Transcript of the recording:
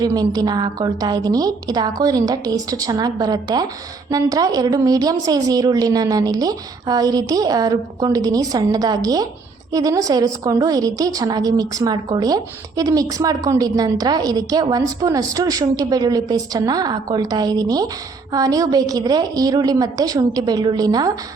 ಮೆಂತಿನ ಹಾಕ್ಕೊಳ್ತಾ ಇದ್ದೀನಿ. ಇದು ಹಾಕೋದ್ರಿಂದ ಟೇಸ್ಟು ಚೆನ್ನಾಗಿ ಬರುತ್ತೆ. ನಂತರ 2 ಮೀಡಿಯಮ್ ಸೈಜ್ ಈರುಳ್ಳಿನ ನಾನಿಲ್ಲಿ ಈ ರೀತಿ ರುಬ್ಕೊಂಡಿದ್ದೀನಿ ಸಣ್ಣದಾಗಿ. ಇದನ್ನು ಸೇರಿಸ್ಕೊಂಡು ಈ ರೀತಿ ಚೆನ್ನಾಗಿ ಮಿಕ್ಸ್ ಮಾಡ್ಕೊಳ್ಳಿ. ಇದು ಮಿಕ್ಸ್ ಮಾಡ್ಕೊಂಡಿದ ನಂತರ ಇದಕ್ಕೆ 1 ಸ್ಪೂನಷ್ಟು ಶುಂಠಿ ಬೆಳ್ಳುಳ್ಳಿ ಪೇಸ್ಟನ್ನು ಹಾಕ್ಕೊಳ್ತಾ ಇದ್ದೀನಿ. ನೀವು ಬೇಕಿದ್ದರೆ ಈರುಳ್ಳಿ ಮತ್ತು ಶುಂಠಿ ಬೆಳ್ಳುಳ್ಳಿನ.